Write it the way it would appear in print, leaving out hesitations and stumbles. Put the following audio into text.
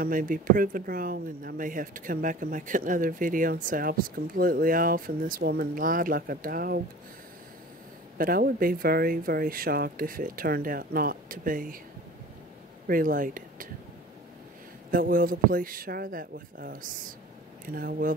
I may be proven wrong, and I may have to come back and make another video and say I was completely off and this woman lied like a dog. But I would be very, very shocked if it turned out not to be related. But will the police share that with us? You know, will